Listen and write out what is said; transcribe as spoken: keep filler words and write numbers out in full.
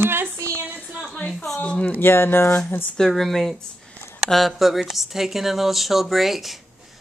Messy, and it's not my fault. Yeah, no, it's the roommates. Uh, but we're just taking a little chill break.